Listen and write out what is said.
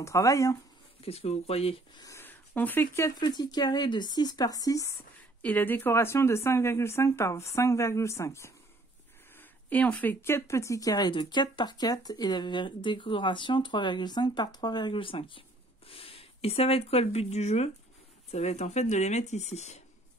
On travaille, hein. Qu'est-ce que vous croyez? On fait 4 petits carrés de 6 par 6 et la décoration de 5,5 par 5,5. Et on fait 4 petits carrés de 4 par 4 et la décoration 3,5 par 3,5. Et ça va être quoi le but du jeu? Ça va être en fait de les mettre ici.